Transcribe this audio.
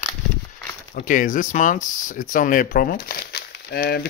Okay, this month it's only a promo.